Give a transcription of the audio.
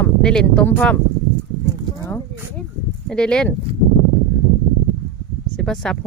ได้เล่นต้มพร้อม เอา ไม่ได้เล่น สิประสับ